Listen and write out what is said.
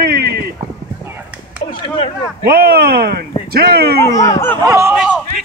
3. 1, 2.